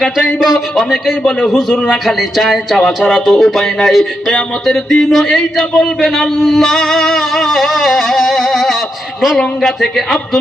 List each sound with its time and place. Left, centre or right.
0.3 s a man's voice: centre